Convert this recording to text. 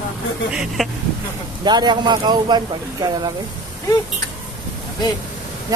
Dari ako mga kauban pag kaya lang eh. Sabi.